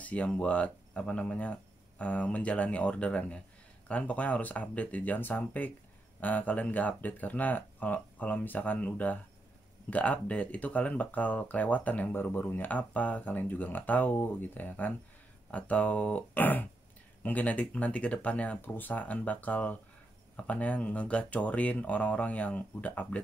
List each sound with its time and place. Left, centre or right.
0.0 s speech: centre